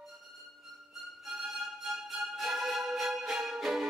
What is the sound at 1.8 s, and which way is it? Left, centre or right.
Music, centre.